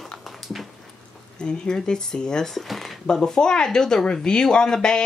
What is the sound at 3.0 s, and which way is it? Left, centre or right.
Speech, centre.